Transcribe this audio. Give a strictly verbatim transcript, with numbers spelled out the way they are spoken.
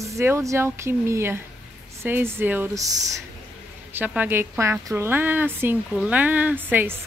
Museu de Alquimia, seis euros. Já paguei quatro lá, cinco lá, seis.